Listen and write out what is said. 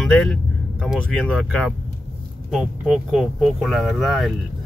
Estamos viendo acá poco a poco, la verdad, el